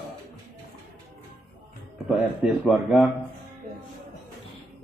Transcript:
Ketua RT sekeluarga.